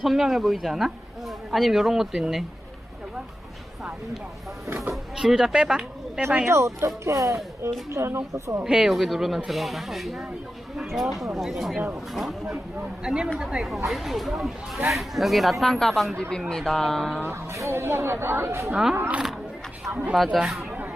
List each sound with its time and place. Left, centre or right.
0.0 s speech: centre
5.1 s speech: centre
6.5 s speech: right
8.6 s speech: centre
13.1 s speech: centre
17.5 s speech: right
18.7 s speech: centre
18.9 s speech: right
20.1 s speech: centre